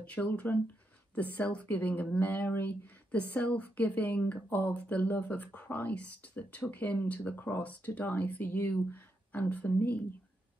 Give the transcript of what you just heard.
Children, the self-giving of Mary, the self-giving of the love of Christ that took him to the cross to die for you and for me.